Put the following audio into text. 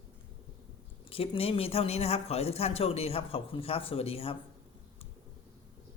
คลิปนี้มีเท่านี้นะครับ ขอให้ทุกท่านโชคดีครับ ขอบคุณครับ สวัสดีครับ